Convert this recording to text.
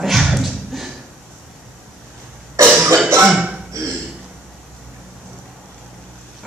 That.